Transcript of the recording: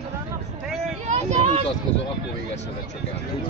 Ha bemutatkozol, akkor végezheted csak el.